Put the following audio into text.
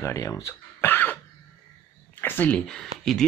अगाडि आउँछ। यसैले यी।